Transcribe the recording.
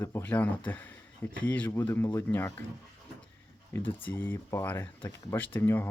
Поглянути, який ж буде молодняк від цієї пари. Так як бачите, в нього.